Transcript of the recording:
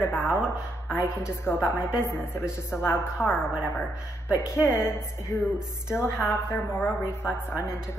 About. I can just go about my business. It was just a loud car or whatever. But kids who still have their Moro reflex unintegrated,